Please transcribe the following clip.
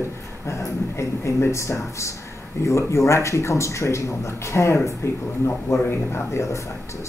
In mid-staffs. You're actually concentrating on the care of people and not worrying about the other factors.